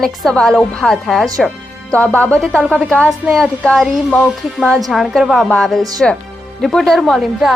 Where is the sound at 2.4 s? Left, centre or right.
Centre.